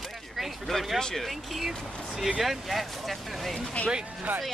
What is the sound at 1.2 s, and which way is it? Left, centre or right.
Speech, centre.